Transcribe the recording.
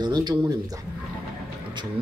여는 중문입니다.